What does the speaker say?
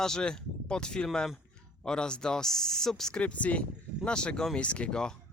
Pod filmem oraz do subskrypcji naszego miejskiego.